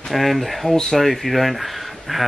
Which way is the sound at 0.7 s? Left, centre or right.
Centre.